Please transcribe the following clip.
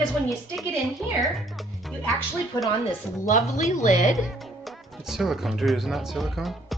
Because when you stick it in here, you actually put on this lovely lid. It's silicone too, isn't that silicone?